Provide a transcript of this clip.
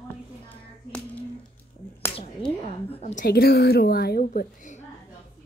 Sorry, I'm taking a little while, but.